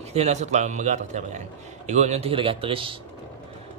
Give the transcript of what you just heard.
كثير ناس يطلعوا من مقاطع ترى، يعني يقولون انت كذا قاعد تغش.